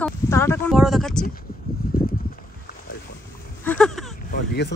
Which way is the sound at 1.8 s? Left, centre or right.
Left.